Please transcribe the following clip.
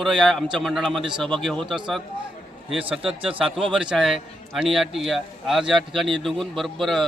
या आमच्या मंडळामध्ये सहभागी होत असतात. हे सततचं सातवं वर्ष आहे आणि आज या ठिकाणी निघून बरोबर.